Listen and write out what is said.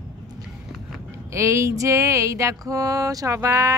এই যে এই দেখো সবাই।